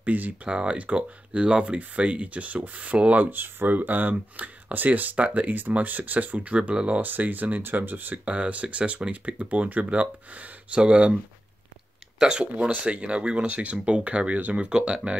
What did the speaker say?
Busy player. He's got lovely feet. He just sort of floats through. I see a stat that he's the most successful dribbler last season in terms of success when he's picked the ball and dribbled up. So that's what we want to see. You know, we want to see some ball carriers, and we've got that now.